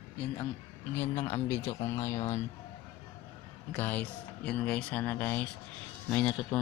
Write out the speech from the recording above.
Yan lang ang video ko ngayon, guys. Yan guys, sana guys may natutunan.